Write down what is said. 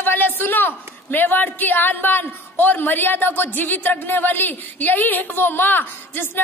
वाले सुनो, मेवाड़ की आन बान और मर्यादा को जीवित रखने वाली यही है वो माँ जिसने।